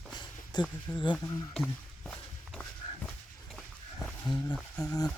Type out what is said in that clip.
들어갑니다.